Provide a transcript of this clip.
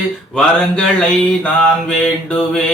வரங்களை நான் வேண்டுவேன்.